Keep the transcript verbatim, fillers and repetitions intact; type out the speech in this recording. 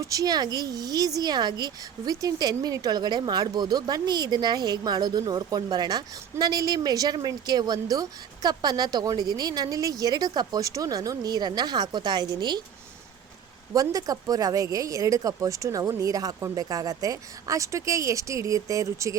ರುಚಿಯಾಗಿ ಈಸಿಯಾಗಿ within ten minute ಒಳಗಡೆ ಮಾಡ್ಬೋದು. ಬನ್ನಿ ಇದನ್ನು ಹೇಗೆ ಮಾಡೋದು ನೋಡ್ಕೊಂಡು ಬರೋಣ. ನಾನಿಲ್ಲಿ ಮೆಷರ್ಮೆಂಟ್ಗೆ ಒಂದು ಕಪ್ಪನ್ನು ತೊಗೊಂಡಿದ್ದೀನಿ. ನಾನಿಲ್ಲಿ ಎರಡು ಕಪ್ಪಷ್ಟು ನಾನು ನೀರನ್ನು ಹಾಕೋತಾ ಇದ್ದೀನಿ. ಒಂದು ಕಪ್ಪು ರವೆಗೆ ಎರಡು ಕಪ್ಪಷ್ಟು ನಾವು ನೀರು ಹಾಕ್ಕೊಳ್ಬೇಕಾಗತ್ತೆ. ಅಷ್ಟಕ್ಕೆ ಎಷ್ಟು ಹಿಡಿಯುತ್ತೆ ರುಚಿಗೆ.